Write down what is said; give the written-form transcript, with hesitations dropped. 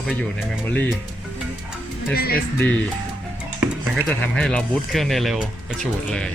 ไปอยู่ใน memory SSD มันก็จะทำให้เราบูตเครื่องได้เร็วกระฉูดเลย